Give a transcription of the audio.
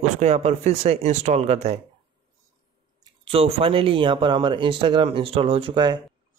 उसको यहाँ पर फिर से इंस्टॉल करते हैं। सो फाइनली यहाँ पर हमारा इंस्टाग्राम इंस्टॉल हो चुका है।